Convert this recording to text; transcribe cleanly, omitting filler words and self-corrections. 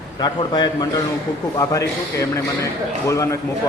રાઠોડ ભાયાત મંડળનો ખૂબ ખૂબ આભારી છું કે એમણે મને બોલવાનો એક મોકો.